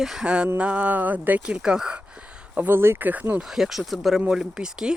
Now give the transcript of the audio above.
На декількох великих, ну, якщо це беремо Олімпійські.